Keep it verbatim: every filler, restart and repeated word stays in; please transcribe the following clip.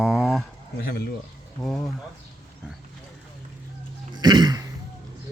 ไม่ให้มันรั่ว โอ้